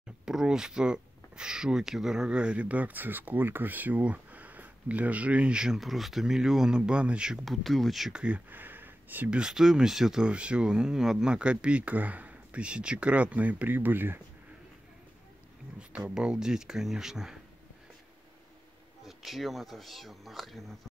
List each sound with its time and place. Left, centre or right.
0.2 s speech: centre
5.8 s speech: centre
7.4 s speech: centre
8.1 s speech: centre
8.5 s a sound: right
9.3 s speech: centre; by 14.2 s right
15.9 s speech: centre
19.0 s speech: centre